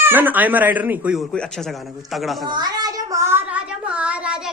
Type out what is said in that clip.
ना ना, I am rider नहीं, कोई और, कोई अच्छा सा गाना, कोई तगड़ा सा गाना। महाराजा महाराजा महाराजा।